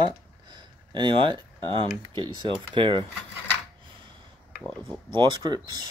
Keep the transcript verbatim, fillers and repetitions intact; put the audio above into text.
Anyway, um, get yourself a pair of vice grips.